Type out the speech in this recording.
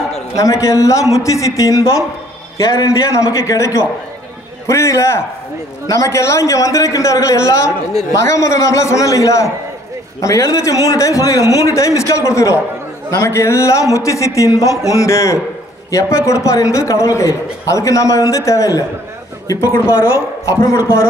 நமக்கு எல்லாம் முத்தி சித்தி இன்பம் கேரண்டியா நமக்கு கிடைக்கும். புரியுதுங்களா? நமக்கு எல்லாம் இங்க வந்திருக்கின்றவர்கள் எல்லாம் மகாமந்திரம் நம்மளாம் சொன்ன இல்லைங்களா? நம்ம எழுந்துச்சு 3 டைம் சொன்னீங்க, 3 time miss call கொடுத்துக்கிறோம். நமக்கு எல்லாம் முத்தி சித்தி இன்பம் உண்டு. எப்ப கொடுப்பார் என்பது கடவுள் கையில். அதுக்கு நாம வந்து தேவையில்லை. இப்போ கொடுப்பாரோ அப்புறம் கொடுப்பாரோ.